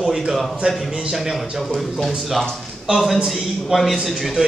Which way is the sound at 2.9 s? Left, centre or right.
Right.